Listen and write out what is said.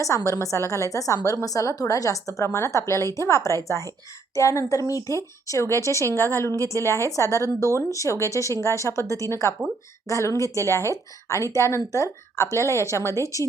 सांबर मसाला घालायचा. सांबर मसाला थोडा जास्त प्रमाणात आपल्याला इथे वापरायचा आहे. त्यानंतर मी इथे शेवग्याच्या शेंगा घालून घेतलेल्या आहेत. साधारण 2 शेवग्याच्या शेंगा अशा पद्धतीनं कापून घालून घेतलेल्या आहेत. आणि त्यानंतर आपल्याला याच्यामध्ये